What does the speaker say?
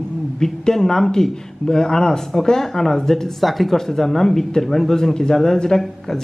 বৃত্তের নাম কি? আনাস। ওকে, আনাস যেটা চাকরি করছে যার নাম বৃত্তের, মানে বুঝেন কি, যার যার যেটা।